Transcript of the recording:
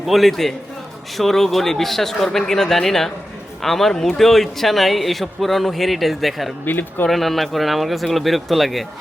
গলিতে, সরু গলি, বিশ্বাস করবেন কিনা জানি না, আমার মোটেও ইচ্ছা নাই এইসব পুরানো হেরিটেজ দেখার। বিলিভ করেন আর না করেন, আমার কাছে এগুলো বিরক্ত লাগে।